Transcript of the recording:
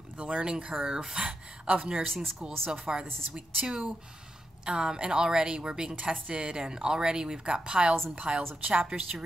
The learning curve of nursing school so far. This is week 2, and already we're being tested, and already we've got piles and piles of chapters to